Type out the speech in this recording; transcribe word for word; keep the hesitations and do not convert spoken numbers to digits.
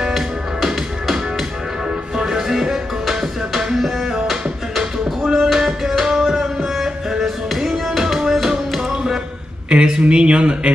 Porque sigue con ese pendejo. En tu culo le quedó grande. Él es un niño, no es un hombre. Eres un niño,